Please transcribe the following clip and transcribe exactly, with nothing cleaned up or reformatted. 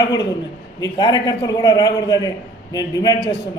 రాకూడదు, మీ కార్యకర్తలు కూడా రాకూడదని నేను డిమాండ్ చేస్తున్నా.